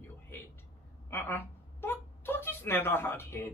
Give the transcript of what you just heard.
Your head. Uh-uh. But tortoise never had head.